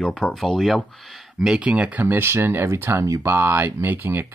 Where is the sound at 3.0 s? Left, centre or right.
Right.